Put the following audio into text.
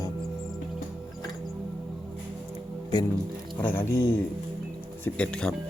เป็นรายการที่ 11 ครับ